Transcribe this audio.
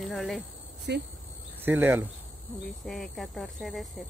Lo leo. Sí. Sí, léalo. Dice 14 de septiembre.